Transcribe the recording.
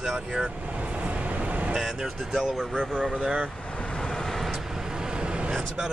Out here, and there's the Delaware River over there. That's about